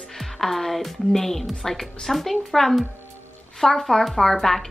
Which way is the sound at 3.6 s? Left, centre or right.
Centre.